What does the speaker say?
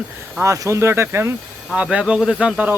আর সুন্দর একটা ফ্যান ব্যবহার করতে চান তারা।